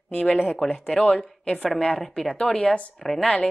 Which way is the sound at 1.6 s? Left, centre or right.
Centre.